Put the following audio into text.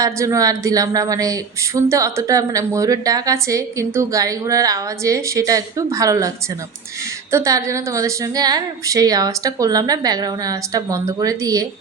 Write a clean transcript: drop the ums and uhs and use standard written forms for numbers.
তার জন্য আর দিলাম না। মানে শুনতে অতটা মানে ময়ূরের ডাক আছে, কিন্তু গাড়ি ঘোড়ার আওয়াজে সেটা একটু ভালো লাগছে না। তো তার জন্য তোমাদের সঙ্গে আর সেই আওয়াজটা করলাম না, ব্যাকগ্রাউন্ডের আওয়াজটা বন্ধ করে দিয়ে।